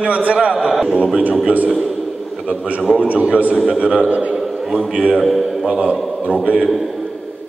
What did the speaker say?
Atsirado. Labai džiaugiuosi, kad atvažiavau, džiaugiuosi, kad yra Plungėje mano draugai.